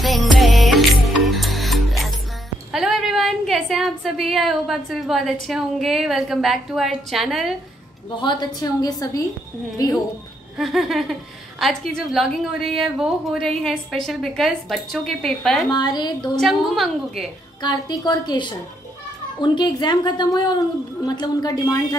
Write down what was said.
Hello everyone, कैसे हैं आप सभी? I hope आप सभी बहुत अच्छे होंगे। Welcome back to our channel. बहुत अच्छे होंगे सभी, we hope. आज की जो व्लॉगिंग हो रही है वो हो रही है स्पेशल because बच्चों के पेपर, हमारे दोनों चंगू मंगू के, कार्तिक और केशव, उनके एग्जाम खत्म हुए और मतलब उनका डिमांड था।